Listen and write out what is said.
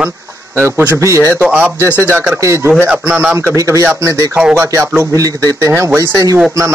कुछ भी है, तो आप जैसे जाकर के जो है अपना नाम कभी कभी आपने देखा होगा कि आप लोग भी लिख देते हैं, वैसे ही वो अपना।